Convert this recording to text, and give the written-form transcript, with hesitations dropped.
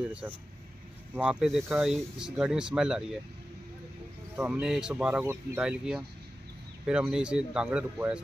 Sir वहाँ पे देखा इस गाड़ी में स्मेल आ रही है, तो हमने 112 को डायल किया, फिर हमने इसे धांगड़ रुकवाया।